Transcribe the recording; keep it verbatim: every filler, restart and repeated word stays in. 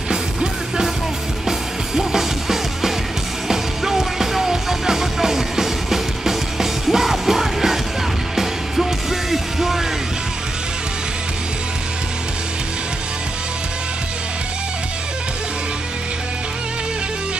Credit to the most. No one knows, no never knows. We're fighting to be free.